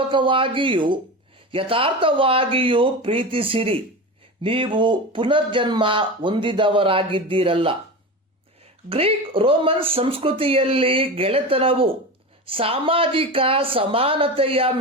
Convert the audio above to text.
ಪೂರ್ವಕವಾಗಿಯೂ ಯಥಾರ್ಥವಾಗಿಯೂ ಪ್ರೀತಿಸಿರಿ. ನೀವು ಪುನರ್ಜನ್ಮ ಹೊಂದಿದವರಾಗಿದ್ದೀರಲ್ಲ. Greek Roman ಸಂಸ್ಕೃತಿಯಲ್ಲಿ ಗೆಳೆತನವು ಸಾಮಾಜಿಕ ಸಮಾನತೆಯ.